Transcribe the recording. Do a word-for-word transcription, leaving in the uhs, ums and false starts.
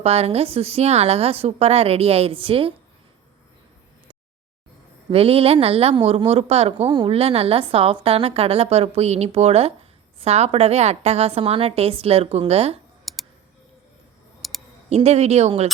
பாருங்கள், சுசியம் அழகாக சூப்பராக ரெடி ஆயிடுச்சு. வெளியில் நல்லா மொறுமொறுப்பாக இருக்கும், உள்ளே நல்லா சாஃப்டான கடலைப்பருப்பு இனிப்போடு சாப்பிடவே அட்டகாசமான டேஸ்ட்டில் இருக்குங்க. இந்த வீடியோ உங்களுக்கு.